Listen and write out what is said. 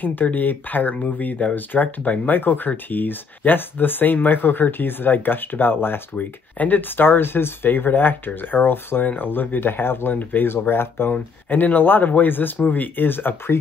1938 pirate movie that was directed by Michael Curtiz. Yes, the same Michael Curtiz that I gushed about last week. And it stars his favorite actors, Errol Flynn, Olivia de Havilland, Basil Rathbone. And in a lot of ways, this movie is a